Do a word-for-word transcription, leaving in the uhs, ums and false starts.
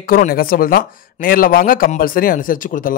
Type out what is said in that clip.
கேட்குறோம், நெகசபிள் தான். நேரில் வாங்க, கம்பல்சரி அனுசரித்து கொடுத்துடலாம்.